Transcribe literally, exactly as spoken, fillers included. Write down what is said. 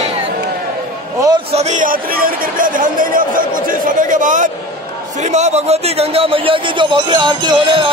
और सभी यात्रीगण कृपया ध्यान देंगे। अब से कुछ ही समय के बाद श्री माँ भगवती गंगा मैया की जो भव्य आरती होने।